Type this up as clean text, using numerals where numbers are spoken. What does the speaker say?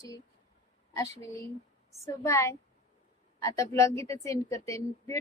Ashwini. So bye. आता blog इथेच end करते.